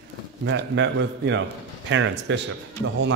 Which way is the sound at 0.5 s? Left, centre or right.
Right.